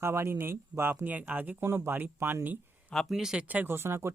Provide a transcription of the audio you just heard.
বাড়ি নেই বা আপনি আগে কোনো বাড়ি পাননি, আপনি স্বেচ্ছায় ঘোষণা করতে।